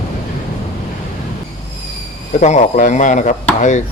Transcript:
ไม่ต้องออกแรงมากนะครับให้